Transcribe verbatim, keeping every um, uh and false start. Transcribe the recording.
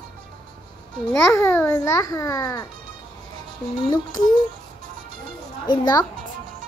No, no. Looky, it locked.